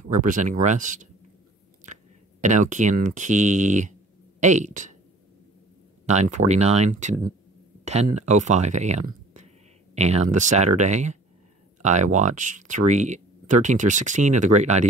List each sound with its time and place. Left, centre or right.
0.1 s speech: right
2.4 s speech: right
6.0 s speech: right